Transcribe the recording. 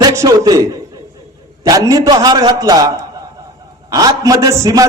अध्यक्ष होते, त्यांनी तो हार घातला. आतमध्ये सीमा.